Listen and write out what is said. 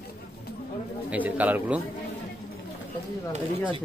এই যে কালারগুলো।